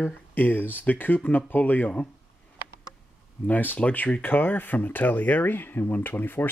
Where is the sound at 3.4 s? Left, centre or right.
Left.